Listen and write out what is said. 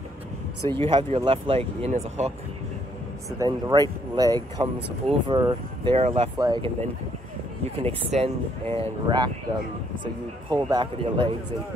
So you have your left leg in as a hook. So then the right leg comes over their left leg, and then you can extend and rack them. So you pull back with your legs and